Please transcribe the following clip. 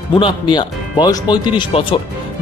মুনাফ মিয়া, বয়স 35 বছর।